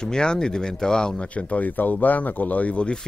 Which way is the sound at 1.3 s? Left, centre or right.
Left.